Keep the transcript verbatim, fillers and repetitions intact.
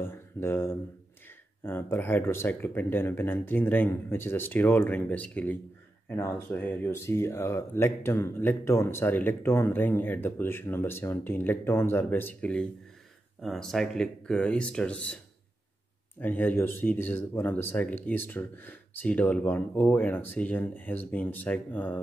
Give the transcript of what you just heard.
The uh, perhydrocyclopentanopenanthrene ring, which is a sterol ring basically. And also here you see a lactam, lactone, sorry, lactone ring at the position number seventeen. Lactones are basically uh, cyclic uh, esters. And here you see this is one of the cyclic ester, C double bond O, and oxygen has been uh,